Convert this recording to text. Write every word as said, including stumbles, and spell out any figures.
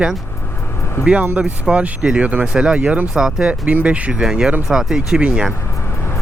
Bir anda bir sipariş geliyordu mesela, yarım saate bin beş yüz yen, yarım saate iki bin yen.